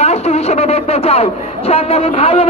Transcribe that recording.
রাষ্ট্র হিসেবে দেখতে চাই। সংগ্রামী ভাই।